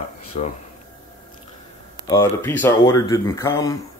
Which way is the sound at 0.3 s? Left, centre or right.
Left.